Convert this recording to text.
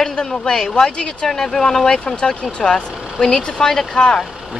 Turn them away. Why do you turn everyone away from talking to us? We need to find a car. We